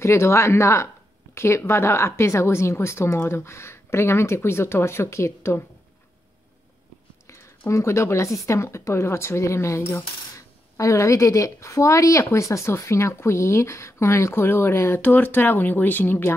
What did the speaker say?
Credo che vada appesa così, in questo modo, praticamente qui sotto al fiocchetto. Comunque dopo la sistemo e poi ve lo faccio vedere meglio. Allora, vedete, fuori è questa stoffina qui con il colore tortora con i cuoricini bianchi.